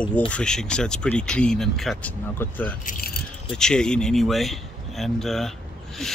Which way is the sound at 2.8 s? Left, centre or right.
Left.